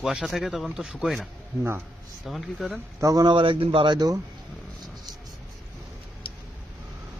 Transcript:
কুয়াশা থাকে তখন তো শুকোয় না। না। তখন কি করেন? তখন আবার একদিন বাড়াই দেবো।